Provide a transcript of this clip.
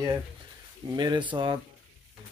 है मेरे साथ।